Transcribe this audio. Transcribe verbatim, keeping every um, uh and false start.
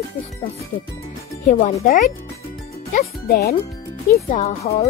This basket, he wondered. Just then, he saw a hole.